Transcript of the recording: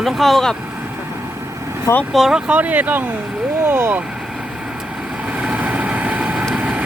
ของเขากับ ของโปรดของเขานี่ต้องโอ้